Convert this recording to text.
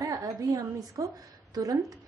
अभी हम इसको तुरंत।